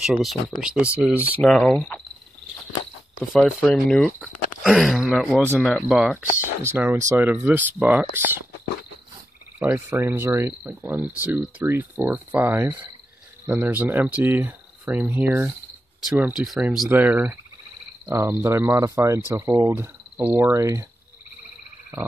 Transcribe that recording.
Show this one first. This is now the 5-frame nuke that was in that box is now inside of this box. 5 frames, right? Like 1, 2, 3, 4, 5. Then there's an empty frame here, 2 empty frames there, that I modified to hold a Warré.